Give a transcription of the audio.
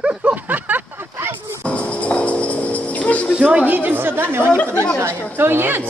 Все, едем сюда, Мелания подъезжает. То jedź.